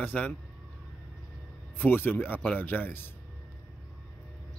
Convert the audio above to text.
Understand? Force dem to apologize.